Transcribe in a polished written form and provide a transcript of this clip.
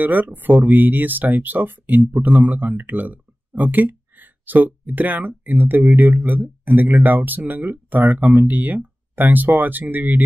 Error for various types of input നമ്മൾ കണ്ടിട്ടുള്ളത്. Okay, so ഇത്രയാണ് ഇന്നത്തെ വീഡിയോയിലുള്ളത്. എന്തെങ്കിലും ഡൗട്ട്സ് ഉണ്ടെങ്കിൽ താഴെ കമൻറ്റ് ചെയ്യുക. Thanks for watching the video.